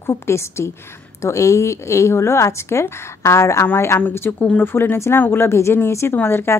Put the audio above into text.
খুব টেস্টি। তো এই হলো আজকের। আর আমি কিছু কুমড়ো ফুল এনেছিলাম, ওগুলো ভেজে নিয়েছি। তোমাদেরকে।